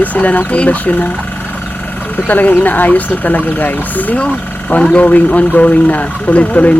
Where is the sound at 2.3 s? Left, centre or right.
Left.